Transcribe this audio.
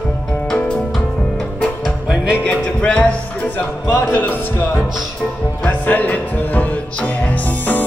When they get depressed, it's a bottle of scotch plus a little chess.